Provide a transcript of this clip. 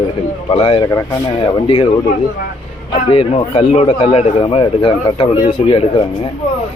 பலாயிரக்கணக்கான வண்டிகள் ஓடுது. அப்படியே என்னமோ கல்லோட கல் எடுக்கிற மாதிரி எடுக்கிறாங்க. கரெக்டாக கொண்டு போய் சொல்லி எடுக்கிறாங்க.